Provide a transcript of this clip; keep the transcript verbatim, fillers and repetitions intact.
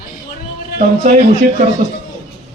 टंचाई घोषित करत असतो.